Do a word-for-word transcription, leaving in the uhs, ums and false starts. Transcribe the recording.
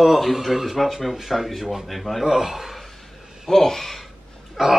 You can drink as much milkshake as you want then, mate. Oh. Oh.